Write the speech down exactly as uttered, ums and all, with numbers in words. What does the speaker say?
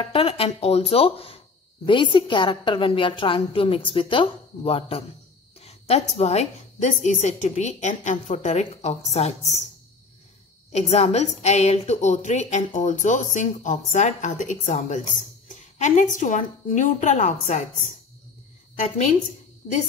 And also basic character when we are trying to mix with the water. That's why this is said to be an amphoteric oxides. Examples, A L two O three and also zinc oxide are the examples. And next one, neutral oxides. That means this